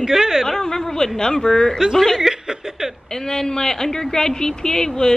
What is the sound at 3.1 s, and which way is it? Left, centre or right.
A woman's voice, centre.